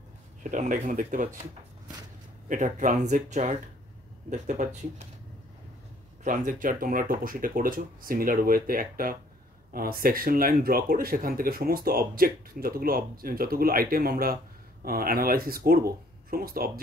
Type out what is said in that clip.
সেটা আমরা এখানে দেখতে পাচ্ছি। এটা ট্রানজেক্ট চার্ট দেখতে পাচ্ছি। ট্রানজেক্ট চার্ট তোমরা টোপোশিটে করেছো। সিমিলার ওয়েতে একটা section line draw করে সেখান থেকে সমস্ত অবজেক্ট, যতগুলো আইটেম আমরা অ্যানালাইসিস করব, সমস্ত অবজেক্ট।